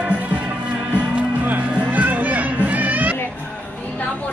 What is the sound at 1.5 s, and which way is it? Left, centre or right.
Music, right.